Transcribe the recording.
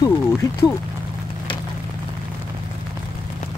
히트.